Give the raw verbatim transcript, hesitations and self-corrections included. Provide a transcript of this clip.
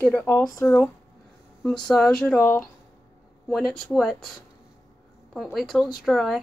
Get it all through. Massage it all when it's wet. Don't wait till it's dry.